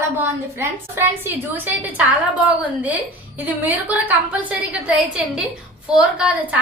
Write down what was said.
బాగుంది ఫ్రెండ్స్. ఈ జ్యూస్ అయితే చాలా బాగుంది. ఇది మీరు కూడా కంపల్సరీగా ట్రై చేయండి. 4 కాదు.